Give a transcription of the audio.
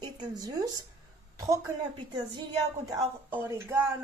Edelsüß, trockene Petersilie, könnt ihr auch Oregano.